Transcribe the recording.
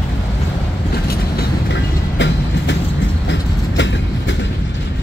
(no speech)